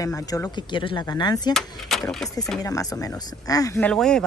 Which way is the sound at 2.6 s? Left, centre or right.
Centre.